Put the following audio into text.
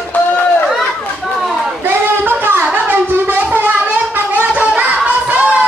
Đề nghị tất cả các đồng chí bố phụ lên tặng hoa cho Nam.